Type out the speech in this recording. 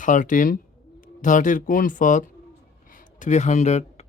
13। ধারাটির কোন পদ 300?